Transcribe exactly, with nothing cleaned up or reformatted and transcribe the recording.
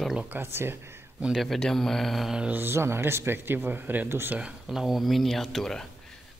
Locație unde vedem zona respectivă redusă la o miniatură.